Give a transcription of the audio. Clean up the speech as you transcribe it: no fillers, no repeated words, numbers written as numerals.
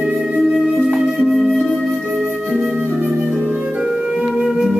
(no speech)